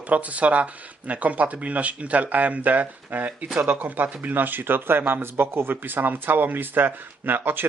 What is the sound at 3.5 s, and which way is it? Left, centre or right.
Speech, right.